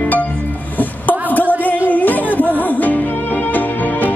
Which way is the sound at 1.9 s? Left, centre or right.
Left.